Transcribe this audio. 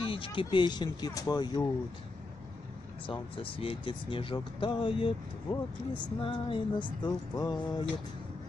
Птички песенки поют. Солнце светит, снежок тает, вот весна и наступает.